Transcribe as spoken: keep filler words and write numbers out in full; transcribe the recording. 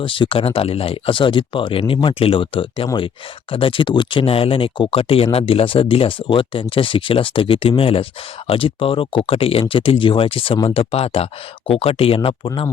स्वीकारण्यात आलेला आहे, असं अजित पवार यांनी म्हटलेलं होतं. त्यामुळे कदाचित उच्च न्यायालयाने कोकाटे यांना दिलासा दिल्यास व त्यांच्या शिक्षेला स्थगिती मिळाल्यास अजित पवार व कोकाटे यांच्यातील जिव्हाळ्याचे संबंध पाहता कोकाटे यांना पुन्हा.